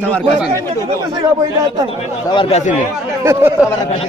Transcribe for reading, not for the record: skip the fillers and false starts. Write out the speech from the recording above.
Makanya kenapa saya nggak boleh datang? Saya warga sini.